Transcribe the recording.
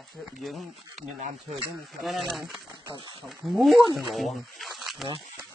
យើងមានដើមឈើទេមានស្លឹក ណែណែ ងួនហ្មង។